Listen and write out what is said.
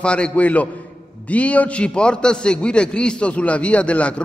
Fare quello. Dio ci porta a seguire Cristo sulla via della croce.